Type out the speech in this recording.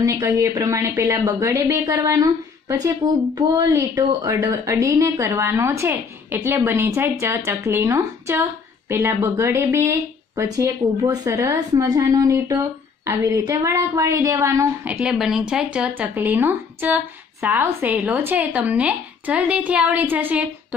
તમને કહ્યું એ પ્રમાણે પહેલા બગડે બે કરવાનો, પછી એક ઊભો લીટો અડીને કરવાનો છે, એટલે બની જાય ચ ચકલીનો ચ. પેલા બગડે બે, પછી એક ઊભો સરસ મજાનો લીટો આવી રીતે વળાંક વાળી દેવાનો, એટલે બની જાય ચ ચકલીનો ચ. સાવ સહેલો છે, તમને જલ્દીથી આવડી જશે. તો.